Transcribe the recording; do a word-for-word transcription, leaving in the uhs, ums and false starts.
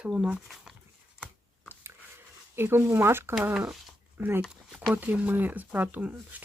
Це воно. І тут бумажка, на котрій ми з братом.